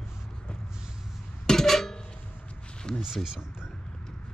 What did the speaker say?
Let me see something.